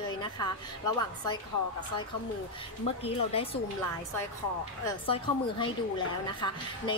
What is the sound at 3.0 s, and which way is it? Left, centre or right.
Speech, centre.